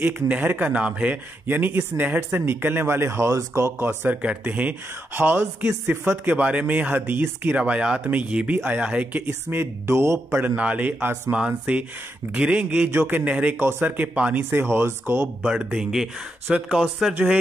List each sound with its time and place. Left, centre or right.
0.0 s speech: right
1.5 s speech: right
4.2 s speech: centre
9.5 s speech: right
10.4 s speech: right
11.3 s speech: centre
14.5 s speech: right
15.4 s speech: centre
16.4 s speech: centre